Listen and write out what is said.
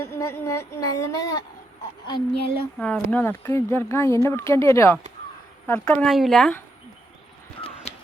മെല്ലെ മെല്ലെ അങ്ങിയാലോ. ആ, ഇറങ്ങാ, നടക്ക്. ഇറങ്ങാ, എന്നെ പിടിക്കേണ്ടി വരുമോ? ഇറക്കിറങ്ങായൂല.